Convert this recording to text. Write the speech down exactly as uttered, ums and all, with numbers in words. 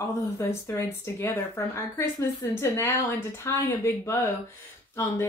All of those threads together from our Christmas and to now and to tying a big bow on this.